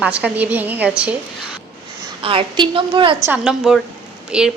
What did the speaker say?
মাঝখান দিয়ে ভেঙে গেছে। আর 3 নম্বর আর 4 নম্বর এর।